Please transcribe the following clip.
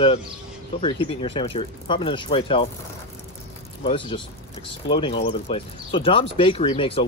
Feel free to keep eating your sandwich here. Pop it in the Schwetel. Well, this is just exploding all over the place. So Dom's Bakery makes a